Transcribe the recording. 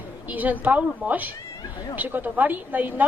I Jean-Paul Moś przygotowali.